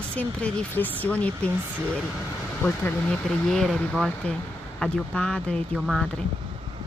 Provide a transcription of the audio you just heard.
Sempre riflessioni e pensieri, oltre alle mie preghiere rivolte a Dio Padre e Dio Madre.